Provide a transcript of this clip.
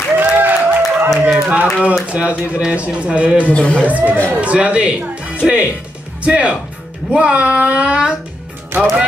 오케이, 바로 저지들의 심사를 보도록 하겠습니다. 저지 3, 2, 1. 오케이.